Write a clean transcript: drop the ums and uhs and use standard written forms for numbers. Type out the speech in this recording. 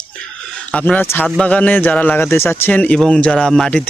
আপনারা ছাদ বাগানে যারা লাগাতে চাচ্ছেন এবং যারা মাটিতে।